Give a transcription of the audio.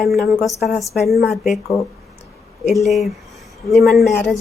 ನಮಗೋಸ್ಕರ ಸ್ಪೆಂಡ್ ಮಾಡಬೇಕು. ಇಲ್ಲಿ ನಿಮ್ಮನ್ನು ಮ್ಯಾರೇಜ್.